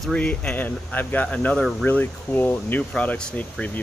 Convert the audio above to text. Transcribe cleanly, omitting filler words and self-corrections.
3, and I've got another really cool new product sneak preview.